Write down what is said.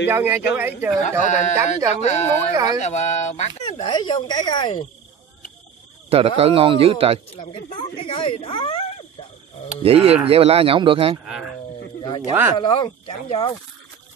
Vô ngay chỗ ấy, chỗ mình chấm cho miếng muối rồi. Để vô cái coi. Trời đất ơi, ngon dữ trời. Làm cái tót cái coi đó. Vậy mà la nhậu không được hả? Rồi chấm vô luôn, chấm vô.